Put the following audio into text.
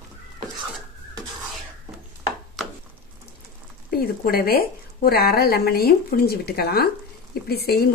இது கூடவே ஒரு அரை லெமனையும் புழிஞ்சு விட்டுக்கலாம். இப்படி செய்யும்.